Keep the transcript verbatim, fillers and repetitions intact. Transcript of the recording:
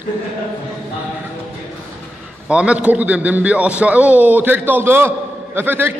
Ahmet korktu demin, demin bir aşağı. Oo, tek daldı. Efe tek.